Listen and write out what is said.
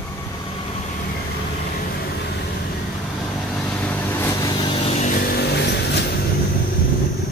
(no speech)